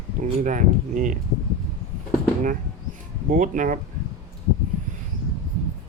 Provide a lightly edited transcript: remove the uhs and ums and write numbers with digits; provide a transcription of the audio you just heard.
ตรงนี้ได้ไหมนี่ นะ บูทนะครับ